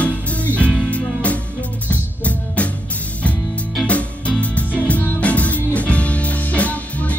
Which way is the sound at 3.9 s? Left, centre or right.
Left.